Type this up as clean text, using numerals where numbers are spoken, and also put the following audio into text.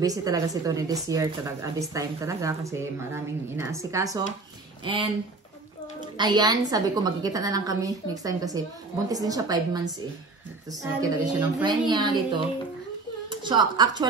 Busy talaga si Tony this year talaga, this time talaga kasi maraming inaasikaso. And ayan, sabi ko magkikita na lang kami next time kasi buntis din siya 5 months eh. Tapos nakita din siya ng friend niya dito. So actually,